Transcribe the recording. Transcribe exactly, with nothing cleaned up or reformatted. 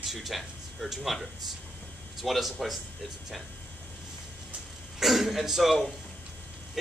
Two tenths, or two hundredths. It's one decimal place, it's a tenth. And so